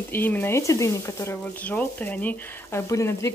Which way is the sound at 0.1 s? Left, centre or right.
Centre.